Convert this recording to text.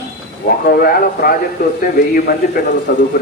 ఒకవేళ ప్రాజెక్ట్ వస్తే 1000 మంది పిల్లలు చదువుకునే.